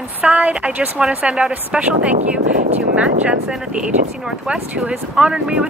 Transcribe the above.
Inside, I just want to send out a special thank you to Matt Jensen at the Agency Northwest, who has honored me with